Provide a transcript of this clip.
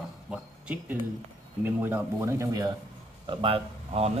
របស់ Jig គឺមាន1ដល់4ហ្នឹងអញ្ចឹងវាបើក on។